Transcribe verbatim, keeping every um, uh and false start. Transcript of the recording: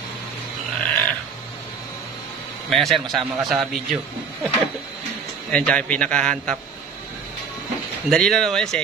Ah. Maya sir, masama ka sa video. Ayan, tsaka yung pinaka-hand tap. Dali lang naman yun.